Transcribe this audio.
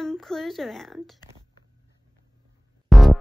Some clues around.